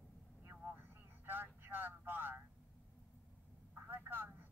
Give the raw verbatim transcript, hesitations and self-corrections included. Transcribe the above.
You will see Start Charm bar. Click on